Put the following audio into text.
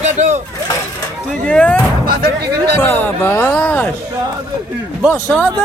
Ticket বাবা বসা।